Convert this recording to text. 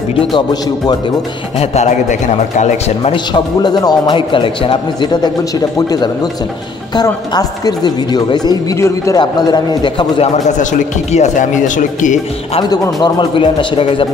Video তো অবশ্যই উপহার দেবো। হ্যাঁ, তার আগে দেখেন আমার কালেকশন, মানে সবগুলো যেন অমায়িক কালেকশন। আপনি যেটা দেখবেন সেটা পড়তে যাবেন, বুঝছেন? কারণ আজকের যে ভিডিও গাইস, এই ভিডিওর ভিতরে আপনাদের আমি দেখাবো যে আমার কাছে আসলে কী কী আছে, আমি আসলে কে, আমি তো কোনো নর্মাল প্লেয়ার না, সেটা গাইস।